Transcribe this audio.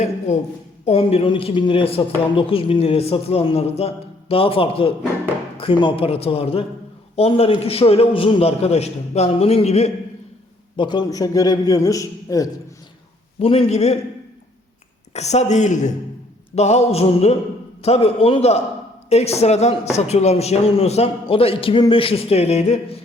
O 11-12 bin liraya satılan, 9 bin liraya satılanları da daha farklı kıyma aparatı vardı. Onlarınki şöyle uzundu arkadaşlar. Yani bunun gibi, bakalım şöyle görebiliyor muyuz? Evet. Bunun gibi kısa değildi. Daha uzundu. Tabi onu da ekstradan satıyorlarmış yanılmıyorsam. O da 2500 TL'ydi.